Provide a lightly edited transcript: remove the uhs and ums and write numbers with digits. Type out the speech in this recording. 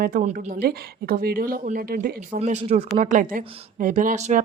అయితే ఉంటుందండి. ఇక వీడియోలో ఉన్నటువంటి ఇన్ఫర్మేషన్ చూసుకున్నట్లయితే ఏపీ రాష్ట్ర.